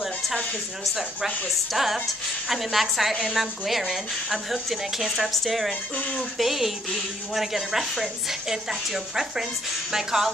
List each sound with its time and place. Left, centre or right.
0.8 s a woman's voice: centre